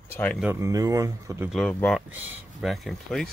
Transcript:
Tightened up the new one, put the glove box back in place.